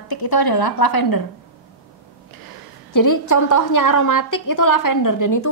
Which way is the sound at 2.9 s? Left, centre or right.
Left.